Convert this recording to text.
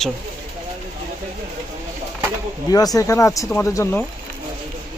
Viewers, এখানে আছে তোমাদের জন্য।